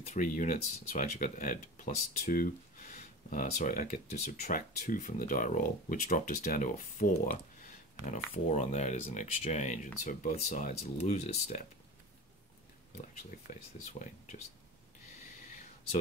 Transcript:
3 units, so I actually got to add +2. Sorry, I get to subtract 2 from the die roll, which dropped us down to a 4. And a 4 on that is an exchange, and so both sides lose a step. We'll actually face this way, just so.